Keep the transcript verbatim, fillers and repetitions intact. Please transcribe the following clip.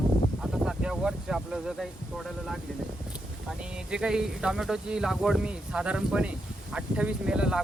आता सध्या वर्ष आपलं जे काही तोडायला लागलेलं आहे आणि जे काही टोमॅटोची लागवड मी साधारणपणे अठ्ठावीस मेला लाग.